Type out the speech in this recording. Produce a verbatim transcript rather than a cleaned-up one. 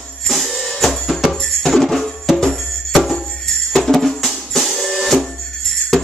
(no speech)